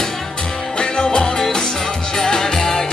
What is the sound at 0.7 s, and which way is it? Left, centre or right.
Music, left.